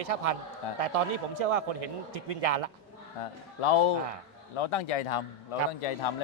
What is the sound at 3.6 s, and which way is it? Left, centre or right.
A man's voice, left.